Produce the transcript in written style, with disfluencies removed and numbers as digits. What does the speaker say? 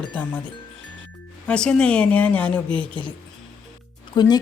കൊടുത്താൽ മതി. പശു നെയ്യ് തന്നെയാണ് ഞാൻ ഉപയോഗിക്കൽ. കുഞ്ഞി.